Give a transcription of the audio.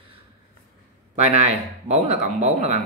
Bài này 4 là cộng 4 là bằng.